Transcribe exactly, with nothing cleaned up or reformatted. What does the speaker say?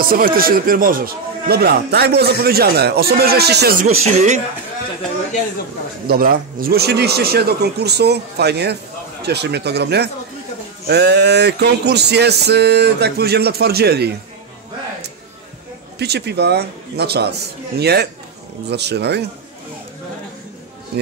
Kasować to się dopiero możesz. Dobra, tak jak było zapowiedziane. Osoby, żeście się zgłosili. Dobra, zgłosiliście się do konkursu. Fajnie. Cieszy mnie to ogromnie. Eee, konkurs jest, e, tak jak powiedziałem, dla twardzieli. Picie piwa na czas. Nie. Zatrzymaj.